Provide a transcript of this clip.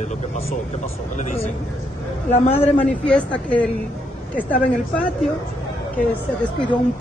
Lo que pasó, ¿qué pasó? ¿Qué le dicen? La madre manifiesta que estaba en el patio, que se descuidó un